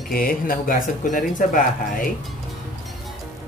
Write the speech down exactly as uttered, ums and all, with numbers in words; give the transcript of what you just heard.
Okay, nahugasan ko na rin sa bahay.